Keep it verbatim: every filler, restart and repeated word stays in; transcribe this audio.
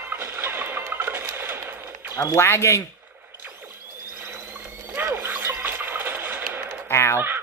I'm lagging. Ow.